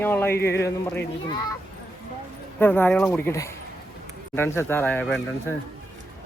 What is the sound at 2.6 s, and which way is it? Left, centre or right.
Speech, centre.